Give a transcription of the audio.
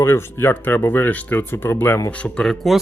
Говорив, як треба вирішити оцю проблему, що перекос.